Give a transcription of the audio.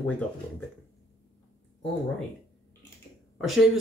Wake up a little bit. All right. Our shave is